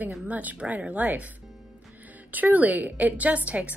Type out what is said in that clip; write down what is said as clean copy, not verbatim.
A much brighter life. Truly, it just takes